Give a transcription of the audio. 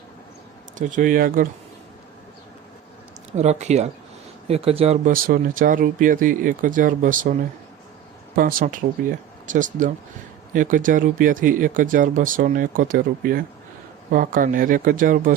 તો જોઈએ આગળ. રખિયાલ 1204 રૂપિયાથી 1265 રૂપિયા. જસદણ 1000 રૂપિયાથી 1271 રૂપિયા. વાંકાનેર 1200.